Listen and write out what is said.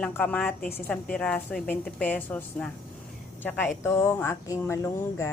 Lang kamatis, isang piraso, 20 pesos na. Tsaka itong aking malunggay.